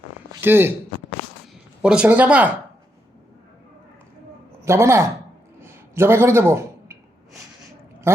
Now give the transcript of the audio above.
কে ওটা ছেড়ে যাবা? যাবা না? জবাই করে দেবো।